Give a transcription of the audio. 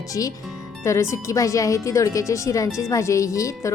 तर सुकी भाजी आहे ती दोडक्याच्या शिरांचीच भाजी आहे ही. तर.